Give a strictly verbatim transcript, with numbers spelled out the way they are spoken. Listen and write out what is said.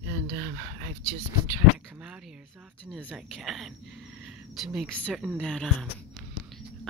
And um, I've just been trying to come out here as often as I can to make certain that um,